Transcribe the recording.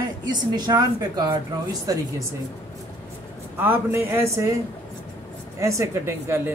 इस निशान पे काट रहा हूँ इस तरीके से। आपने ऐसे ऐसे कटिंग कर लेना।